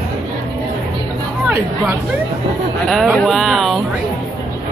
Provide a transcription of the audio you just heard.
All right, Buckley. Oh, wow.